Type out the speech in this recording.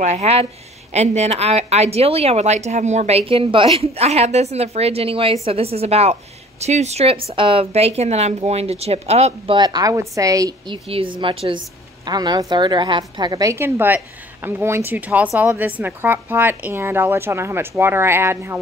I had. And then ideally I would like to have more bacon, but I have this in the fridge anyway, so this is about 2 strips of bacon that I'm going to chip up, but I would say you could use as much as, I don't know, a third or a half a pack of bacon. But I'm going to toss all of this in the crock pot, and I'll let y'all know how much water I add and how